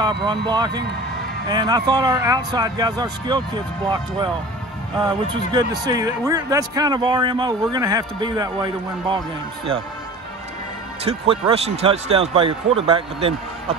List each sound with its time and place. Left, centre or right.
0.0 s a man's voice: centre
5.3 s a man's voice: centre
11.1 s a man's voice: centre